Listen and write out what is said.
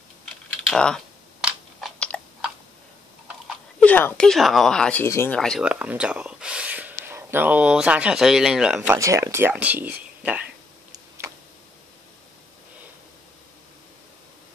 係啊。呢場機場我下次先介紹啦，咁就都山場，所以拎兩份車站指南黐線，真係。